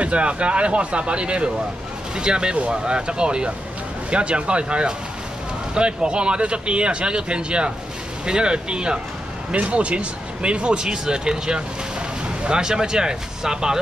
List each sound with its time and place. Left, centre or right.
0.0 s speech: right